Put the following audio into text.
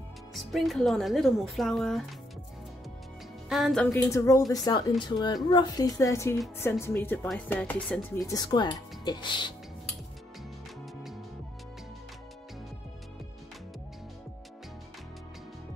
Sprinkle on a little more flour. And I'm going to roll this out into a roughly 30 centimetre by 30 centimetre square-ish.